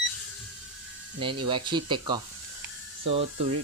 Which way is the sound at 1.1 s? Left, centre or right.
Centre.